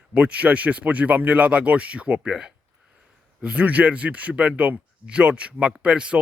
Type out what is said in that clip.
Bo dzisiaj się spodziewam nie lada gości, chłopie. Z New Jersey przybędą George McPherson.